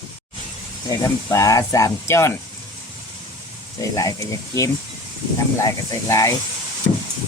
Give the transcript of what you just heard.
ใส่น้ำป๋า 3 จ้อน ใส่หลายก็จะเค็ม ทำหลายก็ใส่หลาย